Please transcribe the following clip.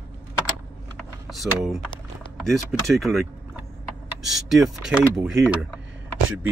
So this particular stiff cable here should be